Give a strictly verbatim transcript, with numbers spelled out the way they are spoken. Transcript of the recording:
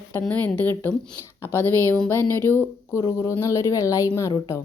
പെട്ടെന്ന് വെന്ത് കിട്ടും. അപ്പോൾ അത് വേവുമ്പോൾ തന്നെ ഒരു കുറു കുറു എന്നുള്ളൊരു വെള്ളമായി മാറും കേട്ടോ.